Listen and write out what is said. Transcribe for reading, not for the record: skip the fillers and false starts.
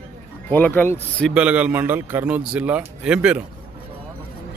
Polakal, C Belagal mandal, Kurnool జిల్లా. ఏం పేరు?